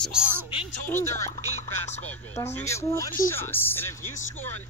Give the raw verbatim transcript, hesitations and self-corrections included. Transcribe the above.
In total, there are eight basketball goals. You get But I also love one shot, Jesus. and if you score on